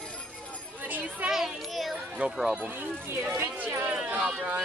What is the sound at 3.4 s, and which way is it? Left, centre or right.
Speech, right.